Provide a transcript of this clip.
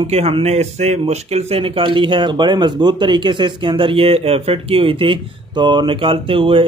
क्योंकि हमने इससे मुश्किल से निकाली है, तो बड़े मजबूत तरीके से इसके अंदर ये फिट की हुई थी, तो निकालते हुए।